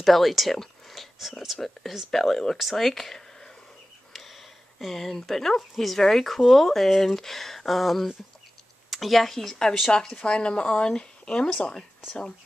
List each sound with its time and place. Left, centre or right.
0.0 s speech: centre
4.1 s a sound: centre
5.6 s speech: centre; by 11.8 s left